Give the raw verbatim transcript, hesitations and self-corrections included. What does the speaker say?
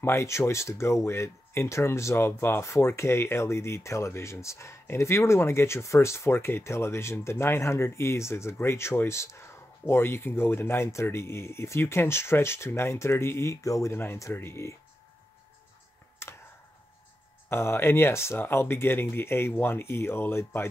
My choice to go with in terms of uh, four K L E D televisions. And if you really want to get your first four K television, the nine hundred E is, is a great choice, or you can go with the nine thirty E. If you can stretch to nine thirty E, go with the nine thirty E. Uh, and yes, uh, I'll be getting the A one E OLED by